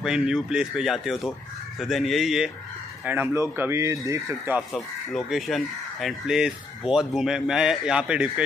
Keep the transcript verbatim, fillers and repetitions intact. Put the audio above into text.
कहीं new place पे जाते हो तो। तो then यही है। एंड हम लोग कभी देख सकते हो आप सब location and place बहुत बूम है। मैं यहाँ पे।